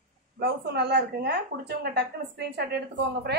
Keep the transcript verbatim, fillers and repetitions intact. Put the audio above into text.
ப்ளவுஸும் நல்லா இருக்குங்க. பிடிச்சவங்க டக்குன்னு ஸ்க்ரீன்ஷாட் எடுத்துக்கோங்க ஃப்ரெண்ட்ஸ்.